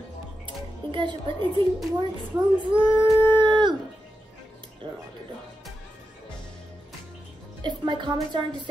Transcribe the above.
I think I should, but it's more expensive. I don't know what to do. If my comments aren't